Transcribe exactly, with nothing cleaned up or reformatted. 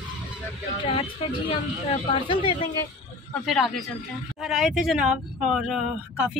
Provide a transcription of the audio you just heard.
Tracks पे जी हम parcel दे देंगे और फिर आगे चलते हैं। घर आए थे जनाब और काफ़ी।